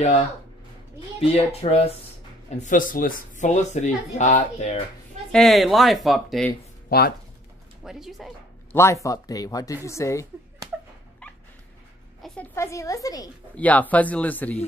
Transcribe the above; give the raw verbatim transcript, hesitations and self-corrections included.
Yeah, Beatrice and Felicity right there. Hey, life update. What? What did you say? Life update. What did you say? I said Fuzzylicity. Yeah, Fuzzylicity.